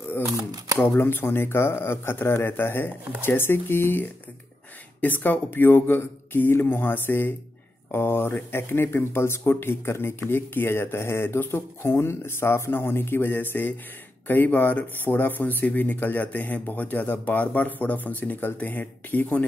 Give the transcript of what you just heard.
Problems होने का खतरा रहता है। जैसे कि इसका उपयोग कील मुहासे और एक्ने पिंपल्स को ठीक करने के लिए किया जाता है। दोस्तों, खून साफ ना होने की वजह से कई बार फोड़ा फुंसी भी निकल जाते हैं, बहुत ज़्यादा बार बार फोड़ा फुंसी निकलते हैं, ठीक होने।